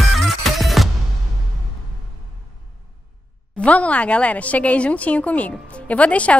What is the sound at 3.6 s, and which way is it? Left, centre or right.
A woman's voice, left.